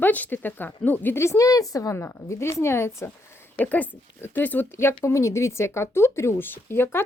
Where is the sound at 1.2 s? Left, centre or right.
Left.